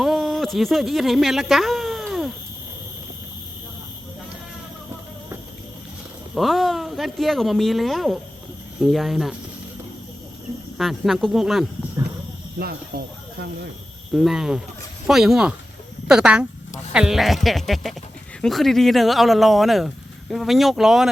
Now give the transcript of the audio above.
โอ้ สีเสื้อจะอี้ไถแม่นละกา โอ้ กันเกียร์ก็บ่มีแล้ว ยายน่ะ อ่ะ นั่งกุกงกนั่น ลากออกข้างเลย แน่ พ่ออย่างหัว เตอะตัง อะไร มันคือดีๆ เนอะ เอาล้อๆ เนอะ ไปยกล้อเนอะ